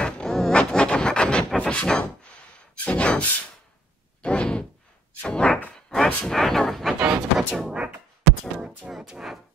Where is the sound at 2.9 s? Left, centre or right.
Left; by 6.6 s centre.